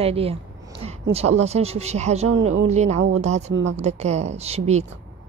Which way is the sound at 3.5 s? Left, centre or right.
Right.